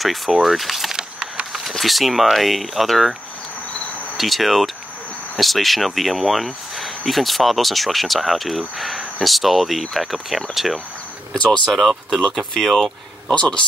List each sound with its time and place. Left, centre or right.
0.0 s speech: centre
4.2 s speech: centre
13.3 s speech: left